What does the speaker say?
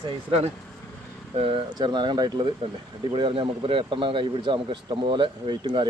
സൈസിലാണ് ചെറുനാരങ്ങ ഉണ്ടായിട്ടുള്ളത് അല്ലേ. അടിപൊളി പറഞ്ഞാൽ നമുക്കിപ്പോൾ ഒരു 8 എണ്ണം കൈ പിടിച്ചാൽ നമുക്ക് ഇഷ്ടംപോലെ വെയിറ്റും കാര്യങ്ങളും.